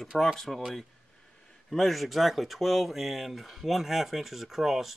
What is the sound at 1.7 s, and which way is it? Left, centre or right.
Speech, centre.